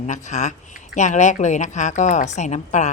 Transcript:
นะคะ อย่างแรกเลยนะคะก็ใส่น้ำปลา